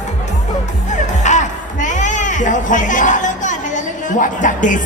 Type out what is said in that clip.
อ่ะ แม่ เดี๋ยวขออนุญาต หายใจลึกๆก่อนหายใจลึกๆ วัดจากเด